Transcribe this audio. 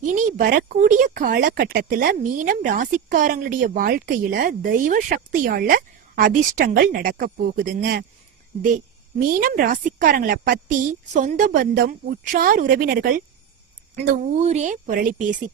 இனி வரக்கூடிய காலகட்டத்துல மீனம் ராசிக்காரங்களுடைய வாழ்க்கையில தெய்வ சக்தியால அதிர்ஷ்டங்கள் நடக்க போகுதுங்க. மீனம் ராசிக்காரங்களை பத்தி சொந்த பந்தம், உற்றார் உறவினர்கள், இந்த ஊரே புரளி பேசி.